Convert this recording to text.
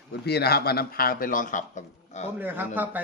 คุณพี่นะครับมานำพาไปลองขับกับ ผมเลยครับพาไป